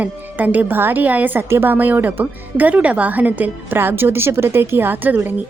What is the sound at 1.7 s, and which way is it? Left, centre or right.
A woman's voice, right.